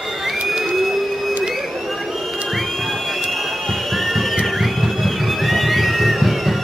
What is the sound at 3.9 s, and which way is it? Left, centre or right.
Music, centre.